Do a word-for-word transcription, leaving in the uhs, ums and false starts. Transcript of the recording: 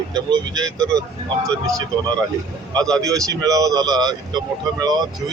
त्यामुळे विजय तर आमचा निश्चित होणार आहे. आज आदिवासी मेळावा झाला, इतका मोठा मेळावा चोवीस.